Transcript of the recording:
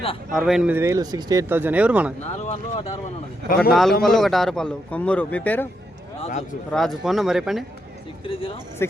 68,000, 68,000. ఎవరు మన? ఒకటి నాలుగు పళ్ళు, ఒకటి ఆరు పళ్ళు. కొమ్మూరు. మీ పేరు? రాజు. ఫోన్ నెంబర్ చెప్పండి. 630.